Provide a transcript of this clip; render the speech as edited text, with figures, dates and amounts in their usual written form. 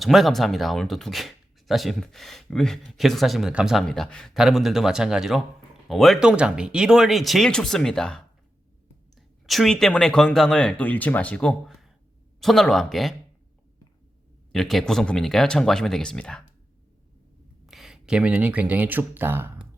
정말 감사합니다. 오늘도 두 개 사신, 계속 사신 분들 감사합니다. 다른 분들도 마찬가지로 월동 장비 1월이 제일 춥습니다. 추위 때문에 건강을 또 잃지 마시고 손난로와 함께 이렇게 구성품이니까요. 참고하시면 되겠습니다. 계묘년이 굉장히 춥다.